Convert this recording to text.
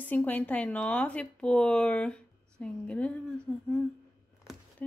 59 por 100 gramas. Uhum.